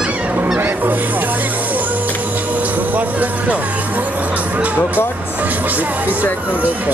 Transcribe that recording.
গোকট দেখছো? গোকট পিছে একদম গোকট।